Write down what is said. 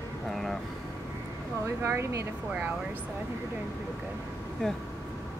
I don't know. Well, we've already made it 4 hours, so I think we're doing pretty good. Yeah.